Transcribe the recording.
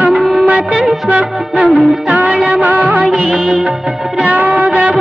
അമ്മ തൻ സ്വപ്നം താളമായി.